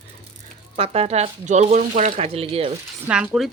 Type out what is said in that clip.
পাতাটা জল গরম করার কাজে লেগে যাবে। স্নান করি।